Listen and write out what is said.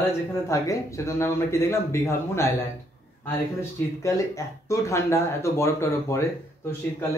যেখানে থাকে সেটার নাম আমরা কি দেখলাম? Big half moon island. আর এখানে শীতকালে এত ঠান্ডা, এত বরফ টরফ পড়ে, তো শীতকালে।